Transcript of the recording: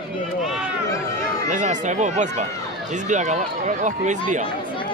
Ne znam šta je ovo bozba. Izbija ga, lako ga izbija.